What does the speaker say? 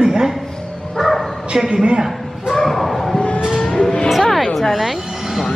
Check him out. It's alright, darling.